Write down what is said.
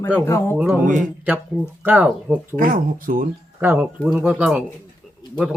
960ลองจับคู่960 960 960บ่ต้อง